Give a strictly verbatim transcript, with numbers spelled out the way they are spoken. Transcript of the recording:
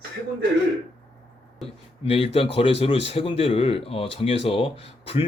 세 군데를 네, 일단 거래소를 세 군데를 어, 정해서.